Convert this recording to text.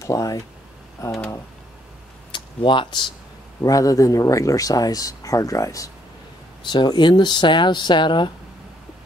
Apply watts rather than the regular size hard drives. So in the SAS SATA.